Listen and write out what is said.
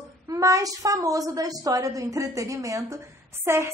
mais famoso da história do entretenimento, Sir.